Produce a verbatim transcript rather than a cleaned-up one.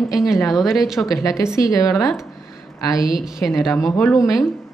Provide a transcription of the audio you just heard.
En el lado derecho, que es la que sigue, ¿verdad? Ahí generamos volumen.